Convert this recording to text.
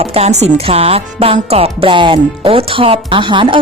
การสินค้า บางกอกแบรนด์ โอท็อปอาหาร